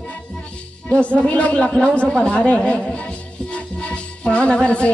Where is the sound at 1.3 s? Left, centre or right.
Left.